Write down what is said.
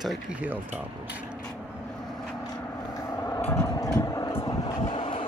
Kentucky Hilltoppers.